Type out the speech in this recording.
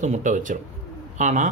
முட்டை வச்சிரும். ஆனால்